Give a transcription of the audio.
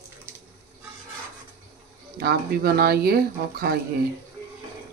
आप भी बनाइए और खाइए।